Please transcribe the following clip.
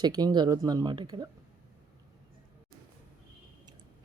Checking జరుగుతుంది అనమాట ఇక్కడ.